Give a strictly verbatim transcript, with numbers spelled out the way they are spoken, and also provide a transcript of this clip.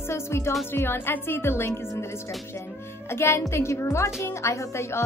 So Sweet Doll Studio on Etsy. The link is in the description. Again, thank you for watching. I hope that you all